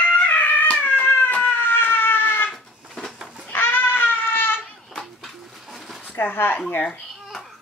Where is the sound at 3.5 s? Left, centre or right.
Left.